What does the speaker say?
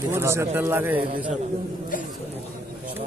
সরিষার তেল লাগাই।